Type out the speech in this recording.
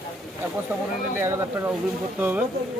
এক বস্তা মুড়ি নিলে 1000 টাকা অগ্রিম করতে হবে।